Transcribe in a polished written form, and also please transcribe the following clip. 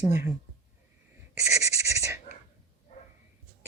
Кс-кс-кс-кс.